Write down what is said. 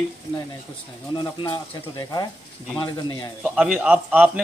नहीं, कुछ नहीं, उन्होंने अपना क्षेत्र देखा है, हमारे इधर नहीं आए। तो अभी आपने।